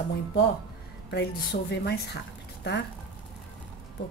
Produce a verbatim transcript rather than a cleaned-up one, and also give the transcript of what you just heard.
Sabão em pó, pra ele dissolver mais rápido, tá?